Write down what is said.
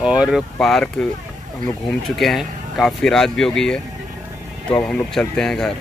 और पार्क हम लोग घूम चुके हैं, काफ़ी रात भी हो गई है, तो अब हम लोग चलते हैं घर।